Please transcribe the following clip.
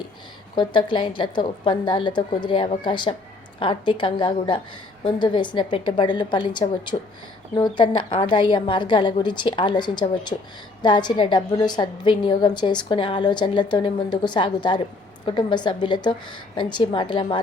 కొత్త క్లయింట్లతో ఒప్పందాలతో కుదిరే అవకాశం. ఆర్థికంగా కూడా ముందు వేసిన పెట్టుబడులు ఫలించవచ్చు. నూతన ఆదాయ మార్గాల గురించి ఆలోచించవచ్చు. దాచిన డబ్బును సద్వినియోగం చేసుకునే ఆలోచనలతోనే ముందుకు సాగుతారు. కుటుంబ సభ్యులతో మంచి మాటల.